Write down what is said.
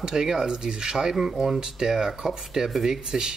Träger, also diese Scheiben und der Kopf, der bewegt sich.